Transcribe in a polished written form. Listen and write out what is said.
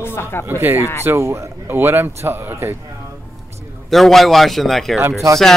Fuck up with that. So what I'm okay. They're whitewashing that character.